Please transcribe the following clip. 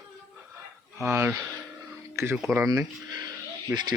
আর কিছু করার নেই, বৃষ্টি।